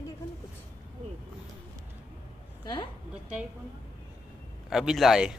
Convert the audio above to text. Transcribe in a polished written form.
अभी लाए।